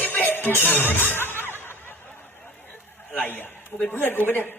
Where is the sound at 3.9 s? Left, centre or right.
Left.